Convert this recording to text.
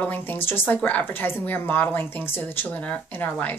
Things just like we're advertising, we are modeling things to the children in our lives.